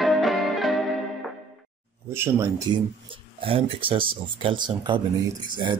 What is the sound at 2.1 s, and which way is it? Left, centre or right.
Speech, centre.